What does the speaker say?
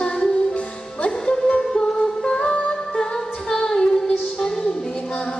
น มันกำลังบอกรักรักเธออยู่แต่ฉันไม่อา